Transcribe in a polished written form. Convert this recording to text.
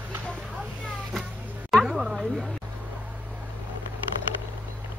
Jaguar rein.